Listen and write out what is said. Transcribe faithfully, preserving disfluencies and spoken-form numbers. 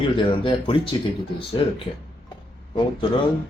연결되는데 브릿지 되게 돼 있어요. 이렇게. 이것들은.